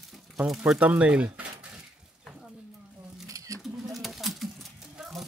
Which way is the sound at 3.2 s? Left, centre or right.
Right.